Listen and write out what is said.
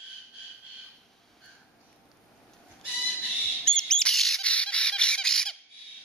(no speech)